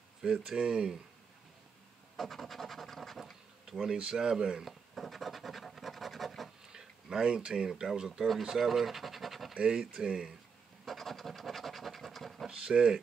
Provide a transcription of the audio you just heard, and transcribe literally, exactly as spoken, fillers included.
fifteen, twenty-seven, nineteen. If that was a thirty-seven, eighteen, six.